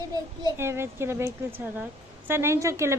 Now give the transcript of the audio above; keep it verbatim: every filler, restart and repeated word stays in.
Kelebekli. Evet, kelebekli tarak. Sen en çok kelebek.